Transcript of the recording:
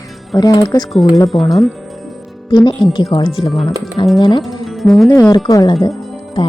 ഒരാൾക്ക് സ്കൂളിൽ പോകണം, പിന്നെ എനിക്ക് കോളേജിൽ പോകണം. അങ്ങനെ 3 പേർക്കും ഉള്ളത്.